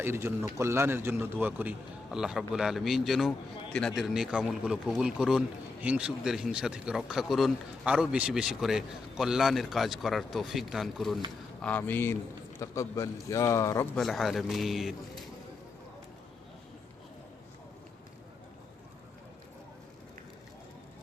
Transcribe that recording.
এর জন্য, কল্যাণের জন্য দোয়া করি। আল্লাহ রাব্বুল আলামিন যেন তিনাদের নেক আমলগুলো কবুল করুন, হিংসুকদের হিংসা থেকে রক্ষা করুন, আরও বেশি বেশি করে কল্যাণের কাজ করার তৌফিক দান করুন। আমিন। তাকাব্বাল ইয়া রাব্বাল আলামিন।